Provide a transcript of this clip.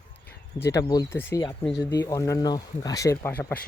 যেটা বলতেছি, আপনি যদি অন্যান্য ঘাসের পাশাপাশি।